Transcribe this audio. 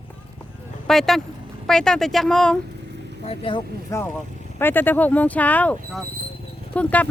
ไปตั้งแต่จักโมง ไปแต่6 โมงเช้าครับ ไปตั้งแต่6 โมงเช้า ครับ เพิ่งกลับ